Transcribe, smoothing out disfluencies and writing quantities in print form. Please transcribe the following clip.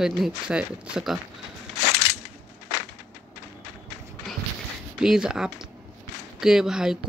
नहीं सका। प्लीज़ आपके भाई को।